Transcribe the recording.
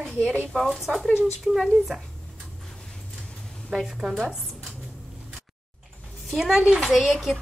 Carreira e volto só pra gente finalizar. Vai ficando assim. Finalizei aqui.